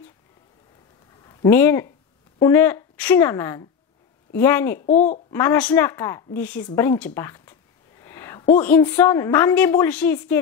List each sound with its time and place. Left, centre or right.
1.2 s a woman's voice: centre
4.8 s speech: left
5.3 s a woman's voice: centre
8.0 s a sound: centre
8.5 s a woman's voice: centre